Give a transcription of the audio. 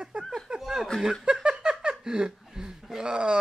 Whoa.